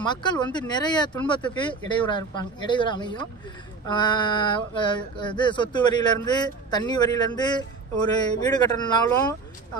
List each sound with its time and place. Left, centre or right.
0.0 s speech: centre